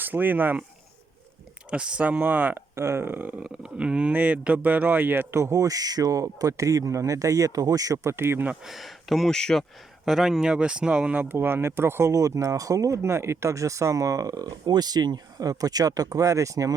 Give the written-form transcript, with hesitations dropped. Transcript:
Рослина сама не добирає того, що потрібно, не дає того, що потрібно, тому що рання весна вона була не прохолодна, а холодна, і так же само осінь, початок вересня. Ми